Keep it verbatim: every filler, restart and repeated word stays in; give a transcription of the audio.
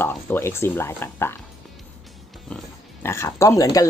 สอง ตัว Exim Line ต่างๆอืมนะครับ ก็เหมือนกัน